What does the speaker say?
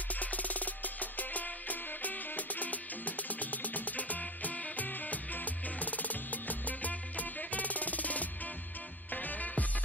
(no speech)